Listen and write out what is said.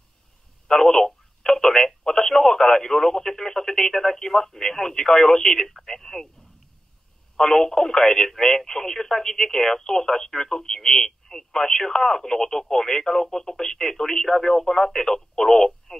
なるほど。ちょっとね、私の方からいろいろご説明させていただきますね。はい。時間よろしいですかね。はい。今回ですね、特殊詐欺事件を捜査しているときに、主犯格の男を銘柄を拘束して取り調べを行っていたところ、